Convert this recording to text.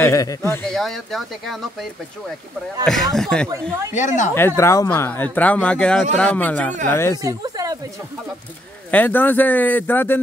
No, que ya no te queda no pedir pechuga, aquí para allá. Pierna. El trauma, ha quedado el trauma la Bessy. Me gusta la pechuga. Entonces, traten.